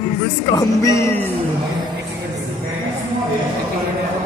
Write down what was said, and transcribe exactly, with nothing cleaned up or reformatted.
Bus kombi.